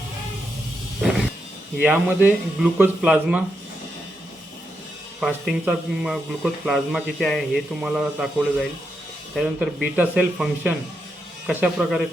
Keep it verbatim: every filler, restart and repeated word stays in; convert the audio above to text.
यामध्ये glucose plasma, फास्टिंगचा glucose plasma किती आहे हे तुम्हाला दाखवलं जाईल. त्यानंतर beta sale function कशा प्रकारे.